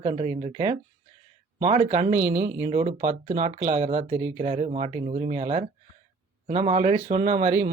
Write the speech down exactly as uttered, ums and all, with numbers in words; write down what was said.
கன்று இன்றிருக்கு. மாடு கண்ணு இனி இன்றோடு பத்து நாட்கள் ஆகிறதா தெரிவிக்கிறாரு மாட்டின் உரிமையாளர். நம்ம ஆல்ரெடி சொன்ன மாதிரி.